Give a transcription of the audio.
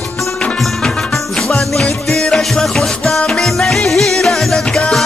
ځواني تېره شوه خو ستا مینه یې هېره نه کا.